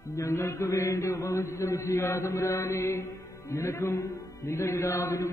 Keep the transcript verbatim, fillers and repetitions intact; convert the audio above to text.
ഞങ്ങൾക്ക് വേണ്ടി ഉപവസിച്ച മിശിഹാ തമ്പുരാനെ, നിനക്കും നിന്റെ പിതാവിനും.